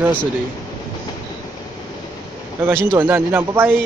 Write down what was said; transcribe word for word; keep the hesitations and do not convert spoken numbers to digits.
车驶离。有个新左营站，就这样，拜拜。